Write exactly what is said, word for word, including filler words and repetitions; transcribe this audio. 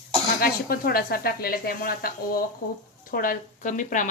मगाशी पण थोडासा टाकलेला आहे, त्यामुळे आता ओवा खूप थोडा कमी प्रमाणात.